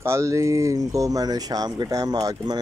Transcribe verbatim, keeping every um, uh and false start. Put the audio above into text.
कल ही इनको मैंने शाम के टाइम आके मैंने।